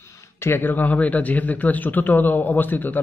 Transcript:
ঠিক একই রকমভাবে এটা যেহেতু দেখতে পাচ্ছি চতুর্থ অবস্থিত, তার।